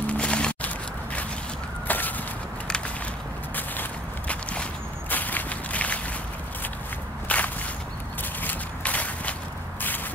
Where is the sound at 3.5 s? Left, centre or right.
Left.